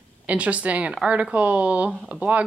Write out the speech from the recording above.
Interesting, an article, a blog.